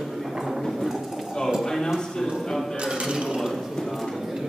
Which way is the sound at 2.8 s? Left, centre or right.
Centre.